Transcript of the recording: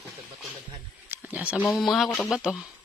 Nya sa mo mga hakot og bato.